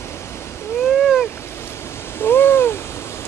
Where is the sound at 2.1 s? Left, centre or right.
Left.